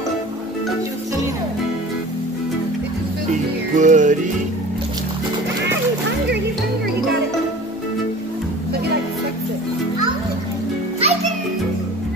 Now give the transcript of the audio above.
Hey, buddy. Ah, he's hungry, he's hungry, he got it. So he like sucks it.